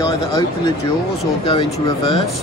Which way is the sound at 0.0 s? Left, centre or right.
Centre.